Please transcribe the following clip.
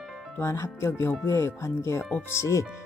또한 합격 여부에 관계없이